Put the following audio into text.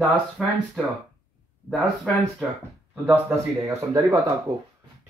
Das Fenster, das Fenster, तो 10 10 ही रहेगा। समझा रही बात आपको?